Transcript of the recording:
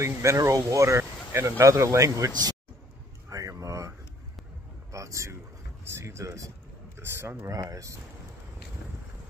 Mineral water in another language. I am about to see the sunrise.